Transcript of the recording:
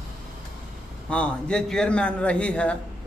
हाँ, ये चेयरमैन रही है।